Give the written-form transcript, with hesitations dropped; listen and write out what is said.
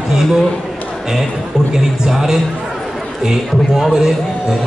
L'obiettivo è organizzare e promuovere.